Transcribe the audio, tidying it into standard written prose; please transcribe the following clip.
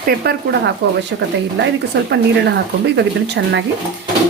Pepper ಕೂಡ ಹಾಕೋ ಅವಶ್ಯಕತೆ ಇಲ್ಲ. ಇದಕ್ಕೆ ಸ್ವಲ್ಪ ನೀರನ್ನು ಹಾಕ್ಕೊಂಡು ಇವಾಗ ಇದನ್ನು ಚೆನ್ನಾಗಿ